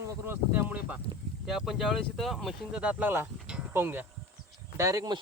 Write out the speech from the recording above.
वक्र असतो, त्यामुळे पहा, ते आपण ज्यावेळेस इथं मशीनचा दात लागला, पाहून घ्या, डायरेक्ट मशीन.